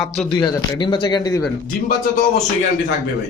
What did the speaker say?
মাত্র 2000 টাকা। ডিম বাচ্চা গ্যারান্টি দিবেন? ডিম বাচ্চা তো অবশ্যই গ্যারান্টি থাকবে ভাই।